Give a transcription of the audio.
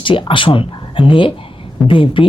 আসন নিয়ে বিএনপি।